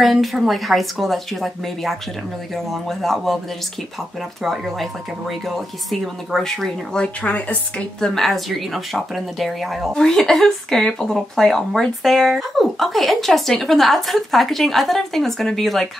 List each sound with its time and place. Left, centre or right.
0.0 s speech: centre
4.4 s speech: centre
7.0 s speech: left
8.0 s speech: centre
9.9 s speech: centre